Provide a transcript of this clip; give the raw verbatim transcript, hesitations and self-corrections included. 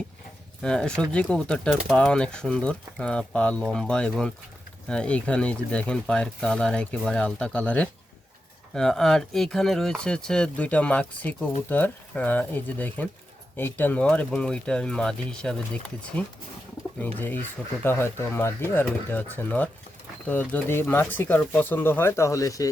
সবজি কবুতরটার পা অনেক সুন্দর, পা লম্বা এবং এইখানে যে দেখেন পায়ের কালার একেবারে আলতা কালারের। আর এইখানে রয়েছে হচ্ছে দুইটা মাক্সি কবুতর। এই যে দেখেন এইটা নর এবং ওইটা আমি মাদি হিসাবে দেখতেছি। এই যে এই ছোটোটা হয়তো মাদি আর ওইটা হচ্ছে নর। তো যদি মাক্সি কারোর পছন্দ হয় তাহলে সে।